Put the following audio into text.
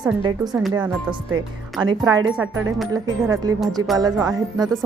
Sunday to Sunday आणत असते आणि फ्रायडे सॅटर्डे म्हटलं की घरातली भाजीपाला जो आहेत ना, तर.